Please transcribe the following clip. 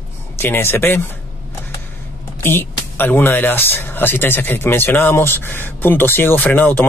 Tiene ESP y alguna de las asistencias que mencionábamos, punto ciego, frenado automático.